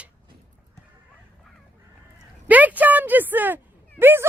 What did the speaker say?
Bekçi amcası biz.